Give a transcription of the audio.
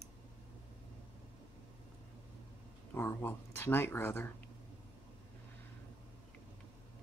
Or, well, tonight rather.